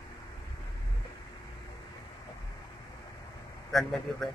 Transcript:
Front में भी।